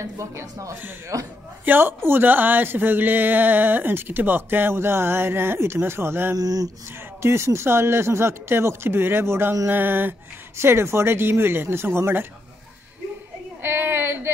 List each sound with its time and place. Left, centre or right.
0.0 s a man's voice: right
1.6 s speech: right
6.3 s speech: right
7.2 s speech: right
9.7 s a sound: right
10.6 s speech: right
13.6 s a woman's voice: right